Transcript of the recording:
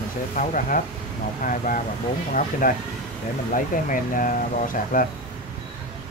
Mình sẽ tháo ra hết 1, 2, 3 và 4 con ốc trên đây để mình lấy cái main bo sạc lên.